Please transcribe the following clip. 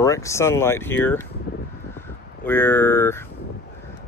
Direct sunlight here. We're